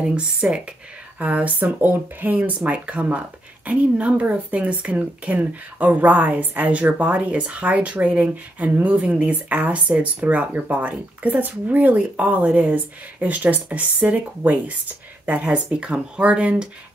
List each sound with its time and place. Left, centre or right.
0.0 s a woman's voice: centre